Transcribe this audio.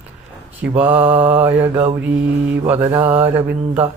ശിവായ ഗൗരീ വദനാരവിന്ദ.